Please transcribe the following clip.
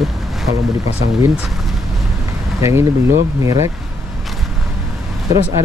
Kalau mau dipasang winch. Yang ini belum, mirek. Terus ada.